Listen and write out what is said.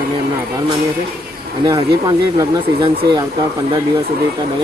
અમે એમનો આભાર માનીએ છીએ. અને હજી પણ જે લગ્ન સિઝન છે, આવતા 15 દિવસ સુધી તો દરેક.